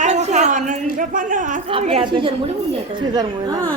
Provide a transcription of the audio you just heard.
खावानं पप्पानं असं घ्या. सीजरमुळे होऊन जातं. सीझरमुळे. हा.